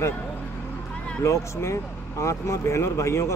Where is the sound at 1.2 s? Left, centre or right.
Left.